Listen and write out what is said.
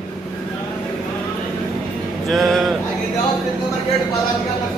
जय।